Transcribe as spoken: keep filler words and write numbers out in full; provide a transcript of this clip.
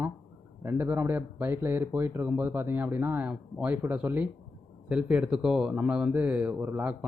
ரெண்டு பேரும் அப்படியே பைக்கில் ஏறி போயிட்டு இருக்கும்போது பார்த்தீங்க அப்படின்னா என் ஒய்ஃபிட்ட சொல்லி செல்ஃபி எடுத்துக்கோ, நம்மளை வந்து ஒரு விளாக்.